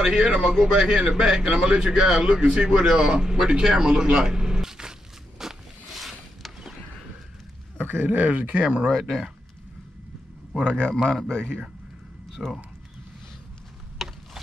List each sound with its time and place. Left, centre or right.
0.0 s a man's voice: centre
5.4 s a sound: centre
7.8 s speech: right
8.8 s speech: centre
10.6 s a man's voice: left
12.4 s speech: centre
14.0 s a sound: centre